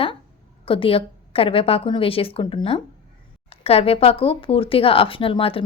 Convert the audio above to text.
కొద్దిగా కరివేపాకును వేసేసుకుంటున్నాం. కరివేపాకు పూర్తిగా ఆప్షనల్ మాత్రమే.